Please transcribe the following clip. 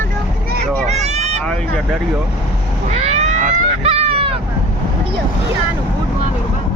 જો આવી ગયો દરિયો. આટલો.